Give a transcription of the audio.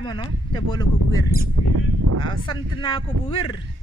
Jamono te boole ko bu wér. Waaw, sant naa ko bu wér.